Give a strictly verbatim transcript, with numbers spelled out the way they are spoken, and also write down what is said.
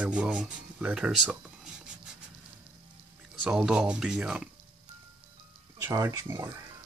I will let her sell them, because although I'll be um, charged more.